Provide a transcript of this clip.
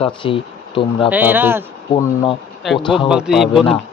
কাছেই তোমরা পাবে, অন্য কোথাও পাবে না।